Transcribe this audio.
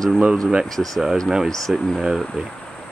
And loads of exercise. Now he's sitting there at the